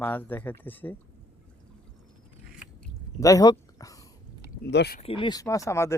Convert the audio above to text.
মাছ দেখাইতেছি। যাই হোক দর্শক, ইলিশ মাছ আমাদের।